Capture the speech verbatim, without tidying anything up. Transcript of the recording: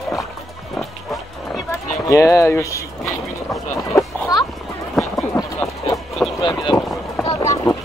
Nie, już. pięć minut po czasie. Co? pięć minut po czasie. Ja przedłużyłem, ile mogłem. Dobra.